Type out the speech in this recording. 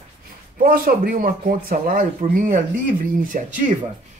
Posso abrir uma conta de salário por minha livre iniciativa?